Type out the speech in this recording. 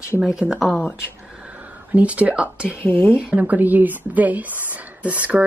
Actually making the arch. I need to do it up to here, and I'm going to use this, the screw.